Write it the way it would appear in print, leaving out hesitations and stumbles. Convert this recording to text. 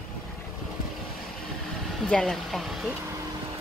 Jalan kaki.